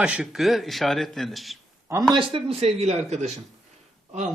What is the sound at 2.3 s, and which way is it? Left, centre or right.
Speech, right.